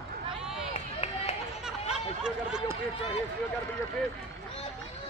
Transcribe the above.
Hey, still got to be your pitch right here. Still got to be your pitch.